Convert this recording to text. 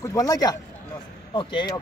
कुछ बोलना क्या? Okay.